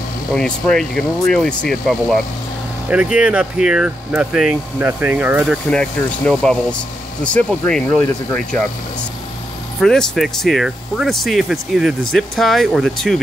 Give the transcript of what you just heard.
When you spray it, you can really see it bubble up. And again, up here, nothing, nothing. Our other connectors, no bubbles. The Simple Green really does a great job for this. For this fix here, we're gonna see if it's either the zip tie or the tubing.